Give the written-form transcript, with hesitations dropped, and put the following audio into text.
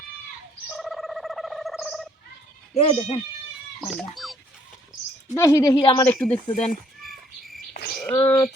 এই দেখেন মাইয়া। দেখি দেখি, আমার একটু দেখতে দেন।